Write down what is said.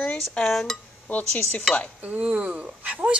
And a little cheese souffle. Ooh, I've always